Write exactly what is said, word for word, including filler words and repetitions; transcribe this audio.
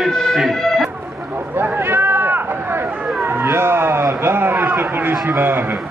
Ja, daar is de politiewagen.